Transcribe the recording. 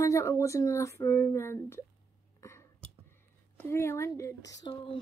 Turns out there wasn't enough room and the video ended, so.